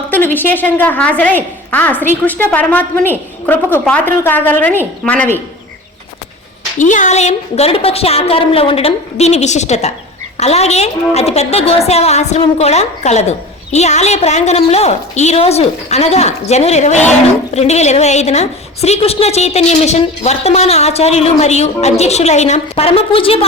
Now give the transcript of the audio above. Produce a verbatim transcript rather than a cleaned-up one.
భక్తులు విశేషంగా హాజరై ఆ శ్రీకృష్ణ పరమాత్ముని కృపకు పాత్రలు కాగలరని మనవి. ఈ ఆలయం గరుడ పక్షి ఆకారంలో ఉండడం దీని విశిష్టత. అలాగే అతిపెద్ద గోసేవ ఆశ్రమం కూడా కలదు. ఈ ఆలయ ప్రాంగణంలో ఈ రోజు అనగా జనవరి ఇరవై ఏడు రెండు వేల ఇరవై ఐదున శ్రీకృష్ణ చైతన్య మిషన్ వర్తమాన ఆచార్యులు మరియు అధ్యక్షులైన పరమ పూజ్య.